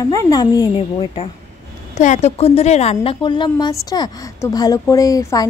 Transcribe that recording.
আমরা নামিয়ে নেব এটা। তো এতক্ষণ ধরে রান্না করলাম মাছটা, তো ভালো করে।